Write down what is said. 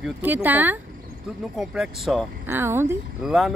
Viu? Que tá? Tudo num complexo só. Aonde? Lá no